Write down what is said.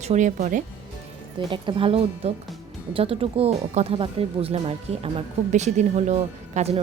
ছড়িয়ে পড়ে। তো এটা একটা ভালো উদ্যোগ, যতটুকু কথাবার্তায় বুঝলাম আর কি। আমার খুব বেশি দিন হলো কাজী।